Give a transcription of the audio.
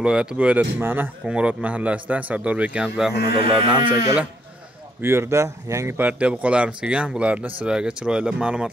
Viloyati Bo'yda tumani Qo'ng'irot mahallasida Sardorbek akamizlar xonadonlaridamiz akalar. Bu yerda yangi partiya buqalarimiz kelgan. Bularni sizlarga chiroyli ma'lumot.